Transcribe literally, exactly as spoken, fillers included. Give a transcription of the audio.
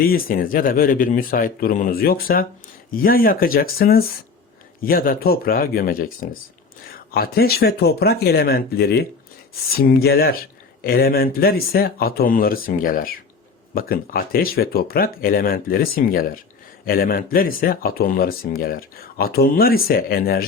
Değilseniz ya da böyle bir müsait durumunuz yoksa ya yakacaksınız ya da toprağa gömeceksiniz. Ateş ve toprak elementleri simgeler, elementler ise atomları simgeler. Bakın, ateş ve toprak elementleri simgeler. Elementler ise atomları simgeler. Atomlar ise enerji.